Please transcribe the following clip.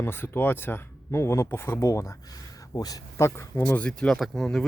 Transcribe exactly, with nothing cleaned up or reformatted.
Ситуація. Ну, воно пофарбоване. Ось так воно звідтіля, так воно не.